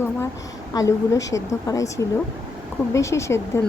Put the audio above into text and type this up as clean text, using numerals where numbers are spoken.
আমার আলুগুলো সেদ্ধ করাই ছিল, খুব বেশি সেদ্ধ।